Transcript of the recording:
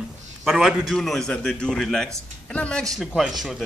But what we do know is that they do relax, and I'm actually quite sure that.